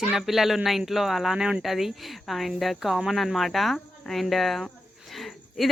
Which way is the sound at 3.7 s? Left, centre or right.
Centre.